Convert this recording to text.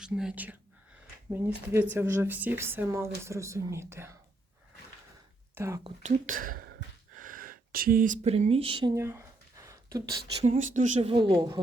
Жнече. Мені здається, вже всі все мали зрозуміти. Так, тут чиїсь приміщення. Тут чомусь дуже волого.